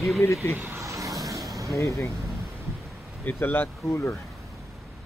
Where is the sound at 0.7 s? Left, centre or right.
Right.